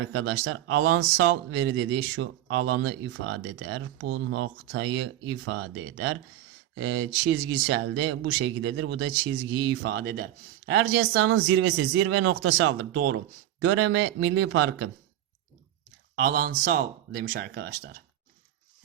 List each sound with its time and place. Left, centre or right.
0.1 s speech: right
16.1 s speech: right